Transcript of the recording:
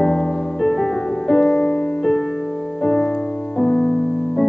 (no speech)